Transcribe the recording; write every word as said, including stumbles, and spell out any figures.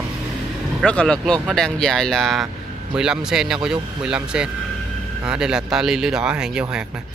Rất là lực luôn, nó đang dài là mười lăm xăng ti mét nha cô chú, mười lăm xăng ti mét. Đó, đây là tali lưỡi đỏ hàng gieo hạt nè.